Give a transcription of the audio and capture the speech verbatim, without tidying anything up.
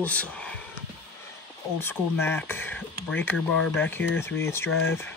Old school Mac breaker bar back here, three eighths drive.